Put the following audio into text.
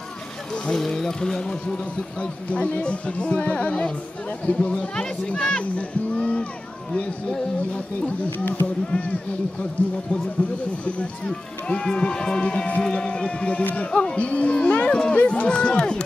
Allez, la première manche dans cette race, nous avons une belle bagarre. C'est pour la prendre de Tour. Yes, qui vire en tête, il est suivi par Dupuis Ghislain de Strasbourg en troisième position, c'est Monsieur Hugo Bertrand, le de Dijon, il a même repris la deuxième. Oh, merde,